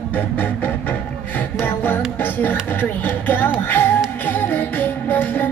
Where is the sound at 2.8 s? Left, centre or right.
Left.